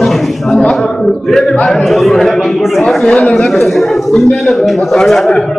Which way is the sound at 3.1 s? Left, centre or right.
Centre.